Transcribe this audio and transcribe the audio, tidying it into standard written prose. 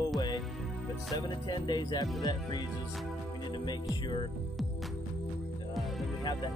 Away. But 7 to 10 days after that freezes, we need to make sure that we have that.